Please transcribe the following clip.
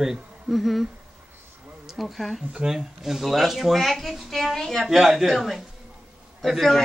Mm-hmm. Okay. Okay, and the last one. Your package, Danny? Yeah, I did. Filming. I did.